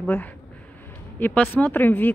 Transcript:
И посмотрим вид.